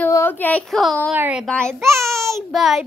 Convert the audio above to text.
Okay, cool. Alright, bye, bye, bye.